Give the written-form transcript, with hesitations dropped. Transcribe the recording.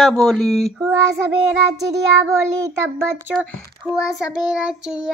बोली। हुआ सवेरा चिड़िया बोली, तब बच्चों हुआ सवेरा चिड़िया।